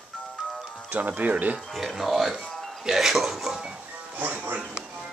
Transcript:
Do you want a beer, do you? Yeah, no, yeah, go, go. Hurry, hurry.